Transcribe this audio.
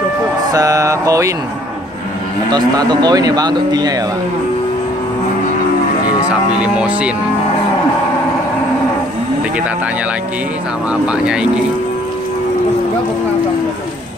Sekoin atau satu koin ya Pak untuk dealnya ya Pak. Ini sapi limosin. Nanti kita tanya lagi sama paknya iki.